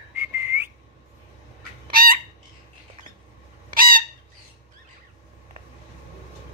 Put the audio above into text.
(no speech)